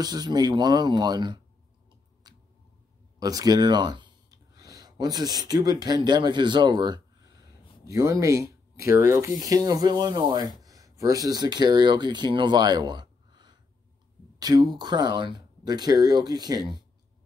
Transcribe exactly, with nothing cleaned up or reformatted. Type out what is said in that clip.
Versus me, one-on-one. Let's get it on. Once this stupid pandemic is over, you and me, Karaoke King of Illinois versus the Karaoke King of Iowa, to crown the Karaoke King.